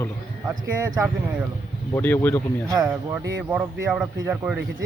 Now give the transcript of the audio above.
হলো? আজকে 4 দিন হয়ে গেল। বডি ওই রকমই আছে? হ্যাঁ, বডি বরফ দিয়ে আমরা ফ্রিজার করে রেখেছি।